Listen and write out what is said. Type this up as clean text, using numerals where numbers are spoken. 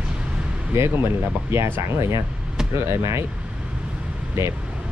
Ghế của mình là bọc da sẵn rồi nha, rất là êm ái, đẹp.